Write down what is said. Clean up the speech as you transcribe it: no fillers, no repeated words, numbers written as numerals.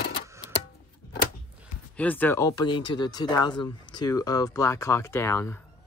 Here's the opening to the 2002 of Black Hawk Down.